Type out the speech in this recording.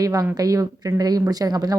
வாங்க, கையை ரெண்டு கையும் பிடிச்சாங்க அப்படின்னா.